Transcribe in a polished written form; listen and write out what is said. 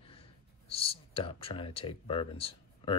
Stop trying to take bourbons. Or